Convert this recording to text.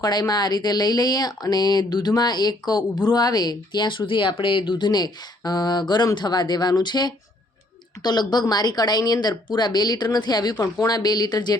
કડાઈમાં આ રીતે લઈ લઈએ અને દૂધમાં એક ઉભરો આવે ત્યાં સુધી આપણે દૂધને ગરમ થવા દેવાનું છે. તો લગભગ મારી કડાઈની અંદર પૂરા 2 લીટર નથી આવ્યું, પણ 1.75 લીટર.